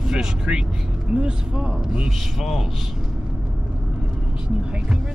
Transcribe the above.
Fish Creek. Moose Falls. Moose Falls. Can you hike over